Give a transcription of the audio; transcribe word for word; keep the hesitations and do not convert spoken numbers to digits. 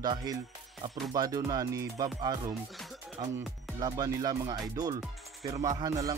Dahil aprobado na ni Bob Arum ang laban nila, mga idol. Pirmahan na lang.